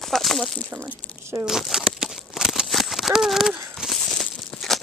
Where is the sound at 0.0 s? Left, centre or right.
Centre.